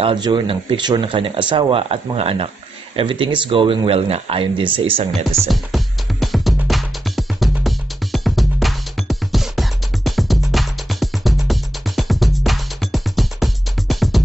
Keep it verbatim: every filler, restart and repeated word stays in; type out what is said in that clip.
Aljur ng picture ng kanyang asawa at mga anak. Everything is going well nga ayon din sa isang netizen.